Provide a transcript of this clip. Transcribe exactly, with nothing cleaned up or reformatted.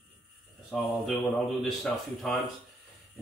That's all I'll do, and I'll do this now a few times.